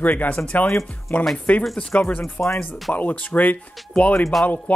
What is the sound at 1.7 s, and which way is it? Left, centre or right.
Speech, left.